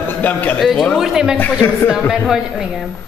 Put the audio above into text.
Nem kellett volna. Ő gyúrt, én meg fogyóztam, mert hogy igen.